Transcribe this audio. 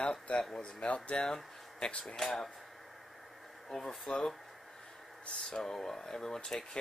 Out. That was Meltdown. Next we have Overflow. So everyone take care.